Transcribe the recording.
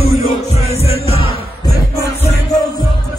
New York Transit line. If my train goes up.